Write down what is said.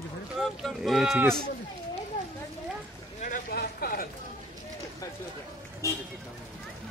ए ठिकै छ।